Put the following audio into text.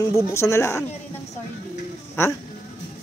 Bubuksan na lang. Rin ng sardines. Ha?